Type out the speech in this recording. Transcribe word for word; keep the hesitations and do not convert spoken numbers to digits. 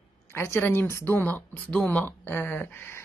عرفتي راني مصدومة مصدومة. آه.